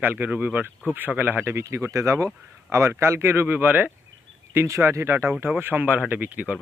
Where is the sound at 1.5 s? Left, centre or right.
Right.